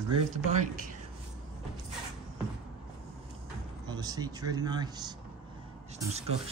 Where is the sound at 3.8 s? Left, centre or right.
Centre.